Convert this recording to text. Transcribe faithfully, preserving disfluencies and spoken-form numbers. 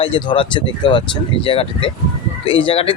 এই যে ধরাচ্ছে দেখতে পাচ্ছেন এই জায়গাটিতে। তো এই জায়গাটি।